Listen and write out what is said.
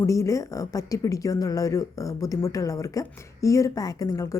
മുടിയിൽ പറ്റി പിടിക്കുമെന്നുള്ള ഒരു ബുദ്ധിമുട്ടുള്ളവർക്ക് ഈ ഒരു പാക്ക് നിങ്ങൾക്ക്.